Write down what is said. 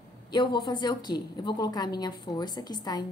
Eu vou fazer o quê? Eu vou colocar a minha força, que está em